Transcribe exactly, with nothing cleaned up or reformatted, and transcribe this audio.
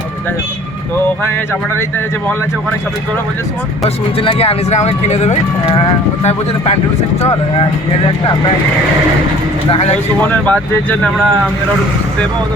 যাই হোক, তো ওখানে জামাটারিতে যে মল আছে ওখানে শপিং করবো বলছে সুমন। শুনছি নাকি আনিসরা আমাকে কিনে দেবে, আহ, তাই বলছে প্যান্ট সেট চল, আহ, কিনে দে একটা প্যান্ট, দেখা যাক। তো সুমনের বার্থডের জন্য আমরা আমি আর দেবো।